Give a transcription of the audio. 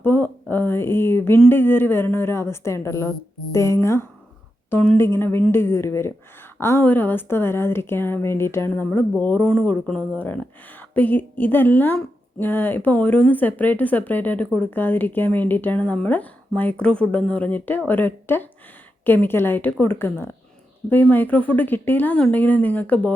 അപ്പോൾ ഈ വിണ്ട് കീറി വരുന്ന ഒരു അവസ്ഥയുണ്ടല്ലോ, തേങ്ങ തൊണ്ടിങ്ങനെ വിണ്ട് കീറി വരും. ആ ഒരു അവസ്ഥ വരാതിരിക്കാൻ വേണ്ടിയിട്ടാണ് നമ്മൾ ബോറോൺ കൊടുക്കണമെന്ന് പറയുന്നത്. അപ്പോൾ ഇതെല്ലാം ഇപ്പോൾ ഓരോന്നും സെപ്പറേറ്റ് സെപ്പറേറ്റായിട്ട് കൊടുക്കാതിരിക്കാൻ വേണ്ടിയിട്ടാണ് നമ്മൾ മൈക്രോ ഫുഡെന്ന് പറഞ്ഞിട്ട് ഒരൊറ്റ കെമിക്കലായിട്ട് കൊടുക്കുന്നത്. അപ്പോൾ ഈ മൈക്രോ ഫുഡ് കിട്ടിയില്ല എന്നുണ്ടെങ്കിൽ നിങ്ങൾക്ക്.